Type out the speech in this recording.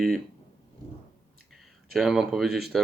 Chciałem Wam powiedzieć teraz.